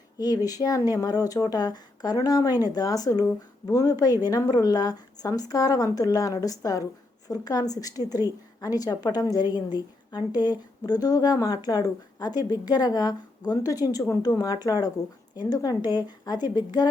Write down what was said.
ఈ విషయాన్నే మరోచోట కరుణామయుని దాసులు భూమిపై వినమ్రుల్లా, సంస్కారవంతుల్లా నడుస్తారు ఫుర్ఖాన్ 63 అని చెప్పటం జరిగింది. అంటే మృదువుగా మాట్లాడు, అతి బిగ్గరగా గొంతు చించుకుంటూ మాట్లాడకు. ఎందుకంటే అతి బిగ్గర.